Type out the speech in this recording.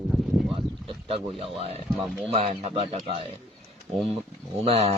ဟိုတက်ကိုရောက်သွားတယ်။အမှမိုးမှန်နှစ်ပတ်တက်ကရယ်မိုးမှန်။